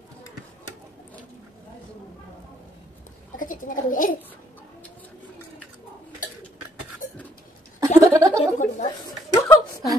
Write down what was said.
Ka chi na ka du e.